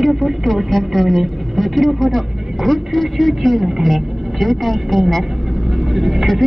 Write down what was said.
ポストを先頭に2キロほど交通集中のため渋滞しています。続